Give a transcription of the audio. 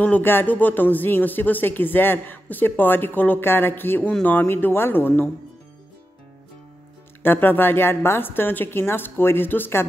No lugar do botãozinho, se você quiser, você pode colocar aqui o nome do aluno. Dá para variar bastante aqui nas cores dos